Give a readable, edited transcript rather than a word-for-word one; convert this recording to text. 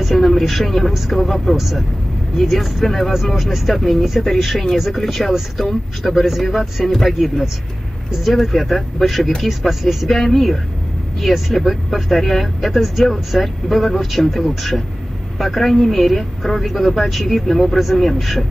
Решением русского вопроса. Единственная возможность отменить это решение заключалась в том, чтобы развиваться и не погибнуть. Сделав это, большевики спасли себя и мир. Если бы, повторяю, это сделал царь, было бы в чем-то лучше. По крайней мере, крови было бы очевидным образом меньше.